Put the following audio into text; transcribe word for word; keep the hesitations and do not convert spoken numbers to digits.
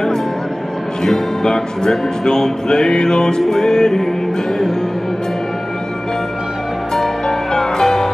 Jukebox records don't play those wedding bells.